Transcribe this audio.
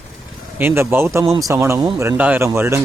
இந்த பௌத்தமும் சமணமும் 2000 வருடங்கள்.